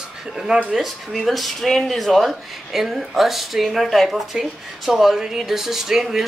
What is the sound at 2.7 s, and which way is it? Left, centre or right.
Speech, centre.